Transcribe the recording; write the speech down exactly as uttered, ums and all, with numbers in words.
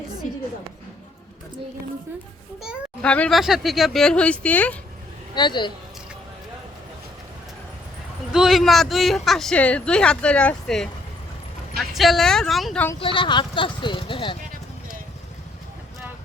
ভাবির বাসা থেকে বের হইছি, এই যে দুই মা দুই পাশে দুই হাত ধরে আছে, আর ছেলে রং ঢং করে হাঁটতাছে দেখেন।